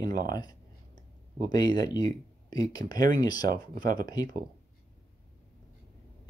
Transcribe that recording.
In life will be that you be comparing yourself with other people.